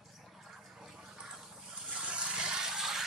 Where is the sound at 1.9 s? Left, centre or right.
Right.